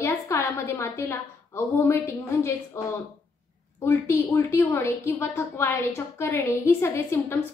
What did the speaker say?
याच काळामध्ये मातेला व्होमिटिंग म्हणजेच उलटी होणे किंवा थकवा येणे, चक्कर येणे ही सगळे सिम्पटम्स.